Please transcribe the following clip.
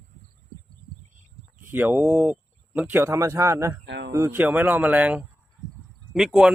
เขียวมันเขียวธรรมชาตินะคือเขียวไม่ล่อแมลง มีกวน